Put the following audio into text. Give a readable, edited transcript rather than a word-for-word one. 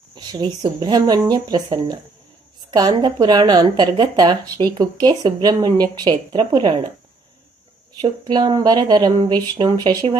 ಶ್ರೀ ಸುಬ್ರಹ್ಮಣ್ಯ ಪ್ರಸನ್ನ. ಸ್ಕಾಂದ ಪುರಾಣ ಅಂತರ್ಗತ ಶ್ರೀ ಕುಕ್ಕೆ ಸುಬ್ರಹ್ಮಣ್ಯ ಕ್ಷೇತ್ರ ಪುರಾಣ. ಶುಕ್ಲಾಂಬರಧರಂ ವಿಷ್ಣುಂ.